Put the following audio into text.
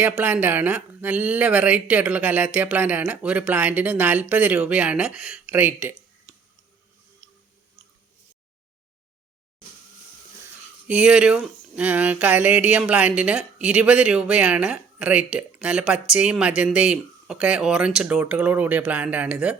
പ്ലാന്റാണ്. നല്ല വെറൈറ്റി ആയിട്ടുള്ള കലാത്തിയ പ്ലാന്റാണ്. ഒരു പ്ലാന്റിന് 40 രൂപയാണ് റേറ്റ്. ഈ ഒരു കലേഡിയം പ്ലാന്റിന് 20 രൂപയാണ് റേറ്റ്. നല്ല പച്ചയും മജന്തയും ഒക്കെ ഓറഞ്ച് ഡോട്ടുകളോട് കൂടിയ പ്ലാന്റാണിത്.